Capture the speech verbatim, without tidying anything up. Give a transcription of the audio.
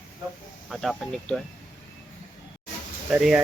आता आपण निघतोय. तर हे.